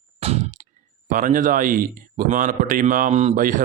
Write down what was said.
പറഞ്ഞതായി ബഹുമാനപ്പെട്ട ഇമാം.